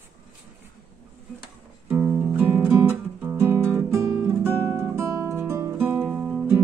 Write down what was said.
(no speech)